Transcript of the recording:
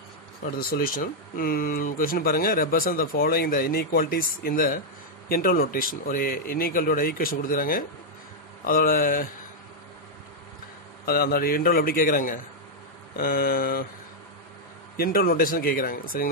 அடுத்த solution question பாருங்கள். Represent the following the inequalities in the interval notation. ஒரு இன்இக்வாலிட்டியோட equation கொடுத்துருக்காங்க. அதோட அது அந்த இன்டர்வல் எப்படி கேட்குறாங்க, இன்டர்வல் நோட்டேஷன் கேட்குறாங்க, சரிங்களா?